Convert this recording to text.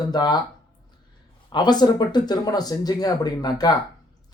இருந்தால் அவசரப்பட்டு திருமணம் செஞ்சீங்க அப்படின்னாக்கா.